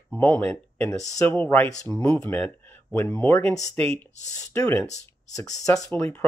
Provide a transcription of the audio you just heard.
Moment in the civil rights movement when Morgan State students successfully